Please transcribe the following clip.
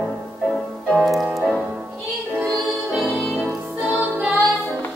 It could be so nice.